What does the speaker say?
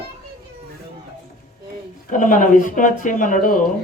కానీ మన విష్ణువచ్చేమనుడు.